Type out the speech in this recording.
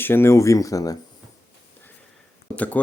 Ще не увімкнене. Також.